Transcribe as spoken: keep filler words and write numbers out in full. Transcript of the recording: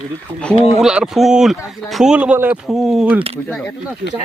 ফুল আর ফুল, ফুল বলে ফুল।